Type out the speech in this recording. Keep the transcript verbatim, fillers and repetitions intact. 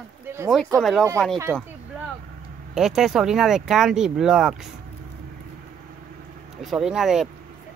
Muy comelón, Juanito. Esta es sobrina de Candy Vlogs. Y sobrina de